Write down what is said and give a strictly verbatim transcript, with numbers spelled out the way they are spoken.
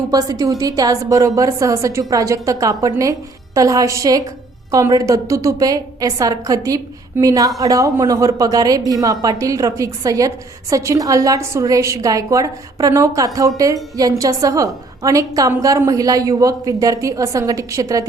उपस्थिती होती. त्याचबरोबर सहसचिव प्राजक्त कापडणे, तल्हा Shaikh, comrade Dattu Tupe, S R Khatib, Meena Adhav, Manohar Pagare, Bhima Patil, Rafiq Sayyad, Sachin Alhat, Suresh Gaikwad, Pranab Kathawate यांच्यासह अनेक कामगार, महिला, युवक, विद्यार्थी, असंघटित क्षेत्रातील.